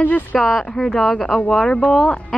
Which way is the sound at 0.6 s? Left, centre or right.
Centre.